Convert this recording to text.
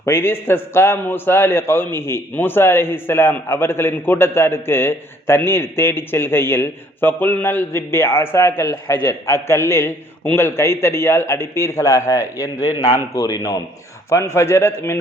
வைதிஸ்தஸ்கா மூசா லி கௌமிஹி, மூசா அலைஹிஸ்ஸலாம் அவர்களின் கூட்டத்தாருக்கு தண்ணீர் தேடிச் செல்கையில் ஃபகுல்னல் ரிப்பி அசாகல் ஹஜர், அக்கல்லில் உங்கள் கைத்தடியால் அடிப்பீர்களாக என்று நாம் கூறினோம். ஃபன் ஃபஜரத் மின்.